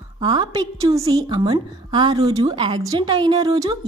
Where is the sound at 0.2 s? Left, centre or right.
Centre.